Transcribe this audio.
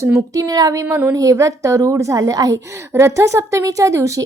मुक्ती मिळावी म्हणून हे व्रत रूढ झालं आहे. रथसप्तमीच्या दिवशी.